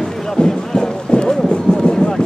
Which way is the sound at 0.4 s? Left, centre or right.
Left.